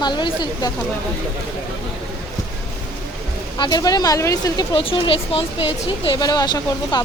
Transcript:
মালবারি silk দেখাবো এবার। আগেরবারে মালবারি সিল্কে প্রচুর রেসপন্স পেয়েছি, তো এবারেও আশা করবো পাবো।